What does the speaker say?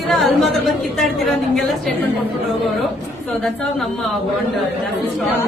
ಅಲ್ಲಿ ಮಾತ್ರ ಬಂದು ಕಿತ್ತಾಡ್ತೀರಾ ಅಂತ ಹಿಂಗೆಲ್ಲ ಸ್ಟೇಟ್ಮೆಂಟ್ ಕೊಟ್ಬಿಟ್ಟು ಹೋಗೋರು. So that's how ನಮ್ಮ ಬಾಂಡ್ ಜಾಸ್ತಿ ಸ್ಟ್ರಾಂಗ್.